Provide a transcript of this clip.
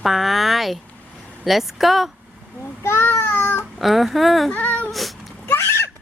ไป Let's go. Go. อ่าฮะ